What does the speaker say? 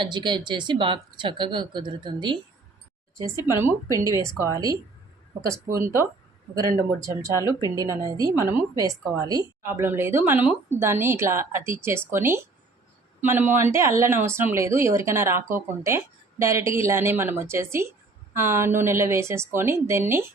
కజ్జికాయ వచ్చేసి బాగా చక్కగా కుదురుతుంది. వచ్చేసి మనము పిండి వేసుకోవాలి. ఒక స్పూన్తో ఒక 2-3 చెంచాలు పిండిని అనేది మనము వేసుకోవాలి. ప్రాబ్లం లేదు, మనము దాన్ని ఇట్లా అతిచ్చేసుకొని మనము అంటే అల్లని అవసరం లేదు. ఎవరికైనా రాకోకుంటే డైరెక్ట్గా ఇలానే మనం వచ్చేసి నూనెలో వేసేసుకొని దీన్ని.